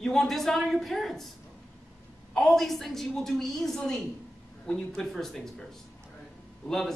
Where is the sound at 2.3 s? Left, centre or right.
Centre.